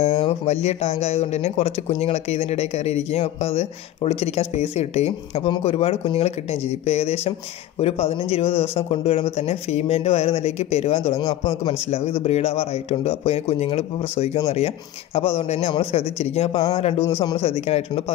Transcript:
വലിയ ടാങ്ക് ആയതുകൊണ്ട് തന്നെ കുറച്ച് കുഞ്ഞുങ്ങളൊക്കെ ഇതിന്റെ ഇടയിൽ കയറിയിരിക്കുകയും അപ്പോൾ അത് ഒളിച്ചിരിക്കാൻ സ്പേസ് കിട്ടുകയും അപ്പോൾ നമുക്ക് ഒരുപാട് കുഞ്ഞുങ്ങളെ കിട്ടുകയും ചെയ്യും. ഇപ്പോൾ ഏകദേശം ഒരു 15-20 ദിവസം കൊണ്ടുവരുമ്പോൾ തന്നെ ഫീമെയിലിന്റെ വയറ് നിലയ്ക്ക് പെരുവാൻ തുടങ്ങും. അപ്പോൾ നമുക്ക് മനസ്സിലാവും ഇത് ബ്രീഡാവാറായിട്ടുണ്ട്. അപ്പോൾ ഇതിന് കുഞ്ഞുങ്ങളിപ്പോൾ പ്രസവിക്കുമെന്നറിയാം. അപ്പോൾ അതുകൊണ്ട് തന്നെ നമ്മൾ ശ്രദ്ധിച്ചിരിക്കും. അപ്പോൾ ആ 2-3 ദിവസം നമ്മൾ ശ്രദ്ധിക്കാനായിട്ടുണ്ട്.